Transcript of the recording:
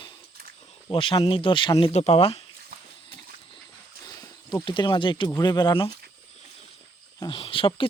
ও সান্নিধ্যর সান্নিধ্য পাওয়া, প্রকৃতির মাঝে একটু ঘুরে বেড়ানো, সব কিছু।